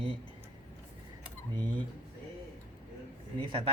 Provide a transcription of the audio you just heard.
นี้ นี้ซานต้า